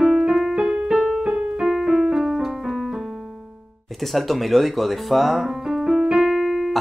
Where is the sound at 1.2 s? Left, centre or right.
Centre.